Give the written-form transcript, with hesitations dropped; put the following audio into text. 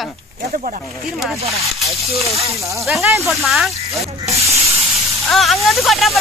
வெங்காயம் போடுமா? அங்க வந்து கொட்டுறா.